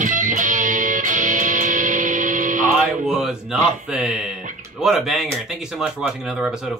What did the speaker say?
I Was Nothing. What a banger. Thank you so much for watching another episode of